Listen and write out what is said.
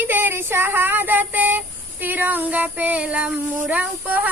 শাহাদাতে তিরঙ্গা পেলাম মোরা উপহার।